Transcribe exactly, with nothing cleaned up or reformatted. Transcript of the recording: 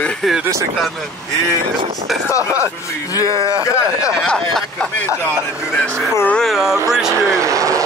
Yeah, this shit kind of, yeah, it's just, it's too much for me, man. Yeah. You got it. I, I, I commend y'all to do that shit. For real, I appreciate it.